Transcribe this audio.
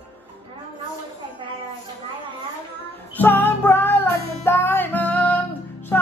I don't know what shine bright like a diamond. I don't know. Shine bright like a diamond.